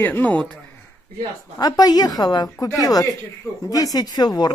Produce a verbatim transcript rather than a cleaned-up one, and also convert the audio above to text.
Ну вот. Ясно. А поехала, купила Да, десять штук. десять филворд.